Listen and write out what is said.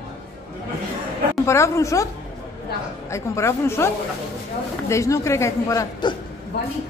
Ai cumpărat vreun shot? Da. Ai cumpărat vreun shot? Deci nu cred că ai cumpărat.